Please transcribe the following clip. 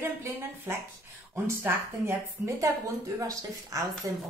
Den blinden Fleck und starten jetzt mit der Grundüberschrift aus dem